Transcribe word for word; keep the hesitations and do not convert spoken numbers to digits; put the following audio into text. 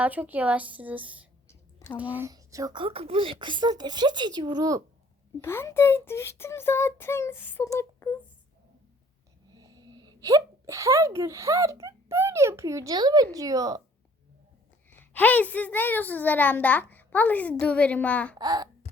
Çok yavaşsınız. Tamam. Ya kanka, bu kızdan nefret ediyorum. Ben de düştüm zaten, salak kız. Hep her gün her gün böyle yapıyor. Canım acıyor. Hey, siz ne diyorsunuz aramda? Vallahi sizi döverim ha.